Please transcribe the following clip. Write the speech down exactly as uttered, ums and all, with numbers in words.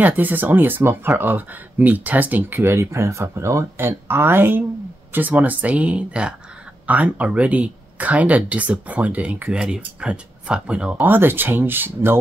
Yeah, this is only a small part of me testing Creality Print five point oh, and I just want to say that I'm already kinda disappointed in Creality Print five point oh. All the change, no.